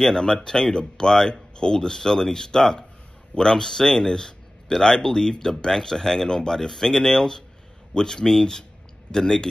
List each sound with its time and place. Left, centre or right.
0.0 s a man's voice: centre